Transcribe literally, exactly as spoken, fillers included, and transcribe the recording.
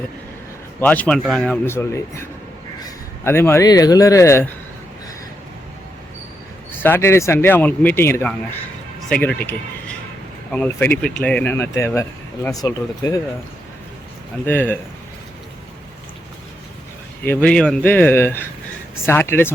Watch பண்ணுறாங்க அப்படின்னு சொல்லி. அதே மாதிரி regular Saturday Sunday அவங்களுக்கு மீட்டிங் இருக்காங்க செக்யூரிட்டிக்கு. அவங்களுக்கு பெனிஃபிட்டில் என்னென்ன தேவை எல்லாம் சொல்கிறதுக்கு வந்து எவ்ரி வந்து சாட்டர்டே.